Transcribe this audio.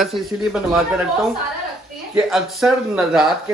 से इसीलिए बनवा के रखता हूँ कि अक्सर रात के।